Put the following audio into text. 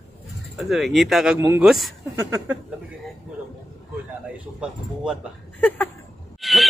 Ano, ngita kag munggos? Labi kay munggo sa munggo niya na isupang tubuan ba.